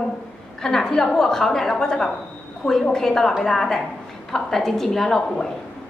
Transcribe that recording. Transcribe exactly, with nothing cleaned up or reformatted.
ขณะที่เราพูดกับเขาเนี่ยเราก็จะแบบคุยโอเคตลอดเวลาแต่แต่จริง ๆ แล้วเราป่วย